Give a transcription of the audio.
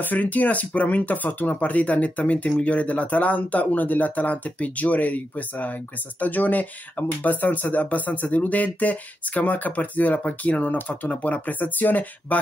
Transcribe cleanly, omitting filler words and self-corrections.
La Fiorentina sicuramente ha fatto una partita nettamente migliore dell'Atalanta, una delle Atalante peggiori in questa stagione, abbastanza deludente. Scamacca partito dalla panchina non ha fatto una buona prestazione.